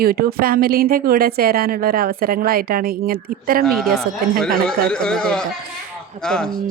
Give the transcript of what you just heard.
YouTube ഫാമിലീന്റെ കൂടെ ചേരാനുള്ള ഒരു അവസരങ്ങളായിട്ടാണ് ഇത്തരം വീഡിയോസൊക്കെ ഞാൻ കണക്കാക്കുന്നത് കേട്ടോ. അപ്പം.